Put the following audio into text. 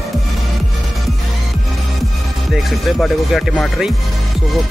देख सकते हैं बड़े को क्या टमाटर ही। सो वो।